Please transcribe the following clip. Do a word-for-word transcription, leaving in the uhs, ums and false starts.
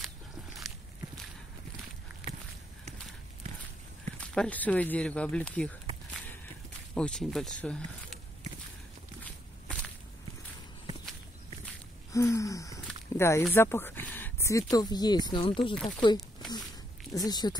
Большое дерево облепих. Очень большое. Да, и запах цветов есть, но он тоже такой за счет